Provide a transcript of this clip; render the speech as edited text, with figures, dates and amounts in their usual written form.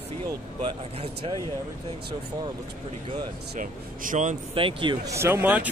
Field, but I gotta tell you, everything so far looks pretty good. So, Sean, thank you so much.